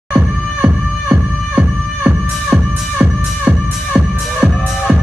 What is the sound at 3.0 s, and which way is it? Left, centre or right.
Music, right.